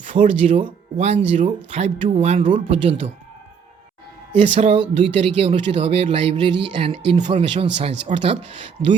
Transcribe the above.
4010521 roll পর্যন্ত। এছাড়াও 2 তারিখে অনুষ্ঠিত হবে library and information science, অর্থাৎ 2।